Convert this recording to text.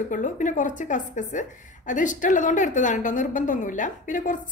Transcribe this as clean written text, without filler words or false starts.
എടുക്കുള്ളൂ. പിന്നെ കുറച്ച് കസ്കസ്, അത് ഇഷ്ടമുള്ളതുകൊണ്ട് എടുത്തതാണ് കേട്ടോ, നിർബന്ധമൊന്നുമില്ല. പിന്നെ കുറച്ച്